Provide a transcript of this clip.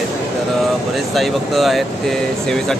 तर बरेच साई भक्त आहेत, ते सेवेसाठी.